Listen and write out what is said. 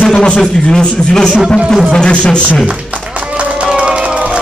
Tomaszewski z ilością punktów 23.